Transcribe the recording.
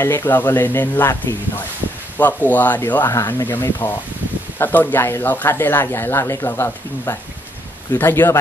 เล็กเราก็เลยเน้นรากถี่หน่อย ว่ากลัวเดี๋ยวอาหารมันจะไม่พอ ถ้าต้นใหญ่เราคัดได้รากใหญ่รากเล็กเราก็เอาทิ้งไป คือถ้าเยอะไป